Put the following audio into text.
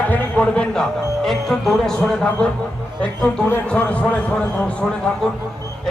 ঠেলি করবেন না, একটু দূরে সরে থাকুন, একটু দূরে সরে সরে সরে সরে থাকুন।